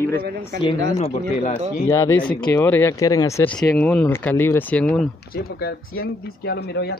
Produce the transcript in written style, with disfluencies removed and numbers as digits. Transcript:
101, porque la 100 Ya dice que ahora ya quieren hacer 101, el calibre 101. Sí, porque el 100 dice que ya lo miró ya.